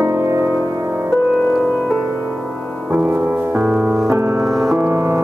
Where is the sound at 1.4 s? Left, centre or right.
Centre.